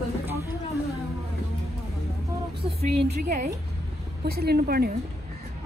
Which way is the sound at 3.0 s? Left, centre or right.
Right.